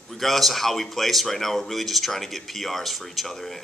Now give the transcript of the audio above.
Regardless of how we place right now, we're really just trying to get PRs for each other.